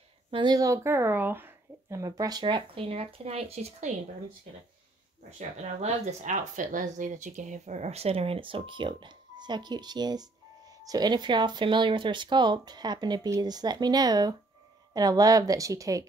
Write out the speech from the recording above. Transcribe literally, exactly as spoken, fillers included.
My little girl. I'm gonna brush her up, clean her up tonight. She's clean, but I'm just gonna brush her up. And I love this outfit, Leslie, that you gave her, or sent her in. It's so cute. See how cute she is? So, and if you're all familiar with her sculpt, happen to be, just let me know. And I love that she takes.